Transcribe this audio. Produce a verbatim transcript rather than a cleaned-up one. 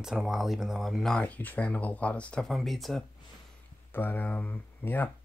In a while, even though I'm not a huge fan of a lot of stuff on pizza. But, um, yeah.